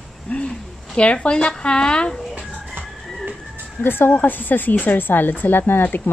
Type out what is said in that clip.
Careful na ha! Gusto ko kasi sa Caesar salad, sa lahat na natikman.